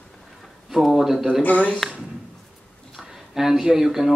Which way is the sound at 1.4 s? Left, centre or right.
Left.